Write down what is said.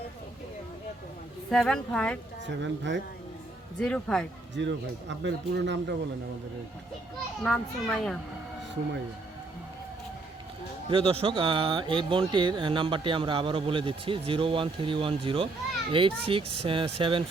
75 75 05। 05। আপনার পুরো নামটা বলেন আমাদের। নাম সুমাইয়া। সুমাইয়া। প্রিয় দর্শক, এই বোনটির নাম্বারটি আমরা আবারও বলে দিচ্ছি, 0131086 7।